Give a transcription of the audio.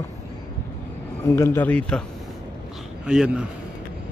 Ang ganda rito. Ayan oh.